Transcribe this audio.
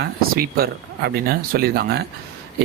Sweeper அப்படின்னு சொல்லியிருக்காங்க.